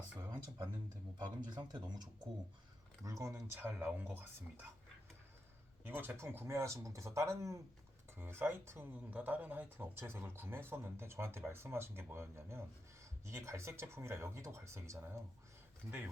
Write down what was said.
봤어요. 한참 봤는데 뭐 박음질 상태 너무 좋고 물건은 잘 나온 것 같습니다. 이거 제품 구매하신 분께서 다른 그 사이트인가 다른 하여튼 업체에서 이걸 구매했었는데 저한테 말씀하신 게 뭐였냐면 이게 갈색 제품이라 여기도 갈색이잖아요. 근데.